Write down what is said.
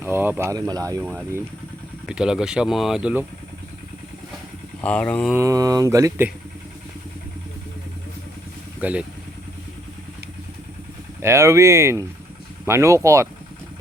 Oo, pare, malayo nga rin. Talaga siya, mga idol, oh. Parang galit eh. Galit. Erwin Manukot.